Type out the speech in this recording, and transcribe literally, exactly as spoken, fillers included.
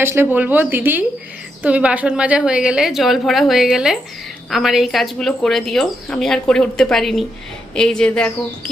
আসলে বলবো, দিদি তুমি বাসন মাজা হয়ে গেলে, জল ভরা হয়ে গেলে আমার এই কাজগুলো করে দিও, আমি আর করে উঠতে পারিনি। এই যে দেখো।